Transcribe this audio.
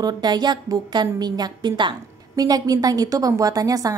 Dayak bukan minyak bintang. Minyak bintang itu pembuatannya sangat